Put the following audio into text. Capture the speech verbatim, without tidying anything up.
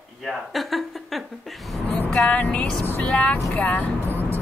Γεια. Μου κάνεις πλάκα.